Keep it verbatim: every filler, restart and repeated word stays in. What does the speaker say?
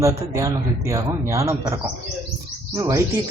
தான் தியானம் சித்தியாகும், ஞானம் பிறக்கும். இன்னும் வைத்தியத்துக்கு.